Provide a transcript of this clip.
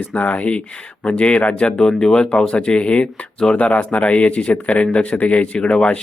दिसणार आहे. म्हणजे राज्यात 2 दिवस पावसाचे हे जोरदार असणार आहे, याची शेतकऱ्यांनी दक्षता घ्यायची. इकडं.